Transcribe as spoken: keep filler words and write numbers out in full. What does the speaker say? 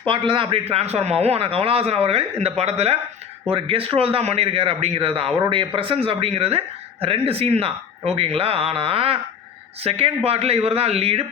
பார்ட்டில் தான் அப்படியே ட்ரான்ஸ்ஃபார்ம் ஆகும். ஆனால் கமல்ஹாசன் அவர்கள் இந்த படத்தில் ஒரு கெஸ்ட் ரோல் தான் பண்ணியிருக்காரு அப்படிங்கிறது தான். அவருடைய ப்ரெசன்ஸ் அப்படிங்கிறது ரெண்டு சீன் தான், ஓகேங்களா? ஆனால் செகண்ட் பார்ட்டில் இவர் தான் லீடு.